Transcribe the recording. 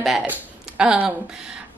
Bad.